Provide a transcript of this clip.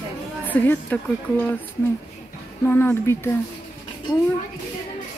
Цвет такой классный. Но она отбитая. Ой.